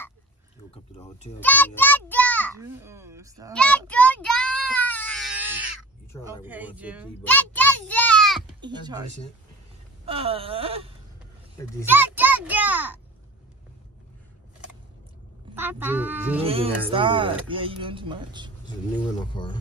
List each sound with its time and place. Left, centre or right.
0.7 s speech: centre
1.4 s a child's voice: centre
2.5 s speech: centre
3.5 s child singing: centre
6.4 s a child's voice: centre
8.5 s a child's voice: centre
10.0 s speech: centre
11.8 s a child's voice: centre
15.5 s a child's voice: centre
16.4 s speech: centre
19.1 s speech: centre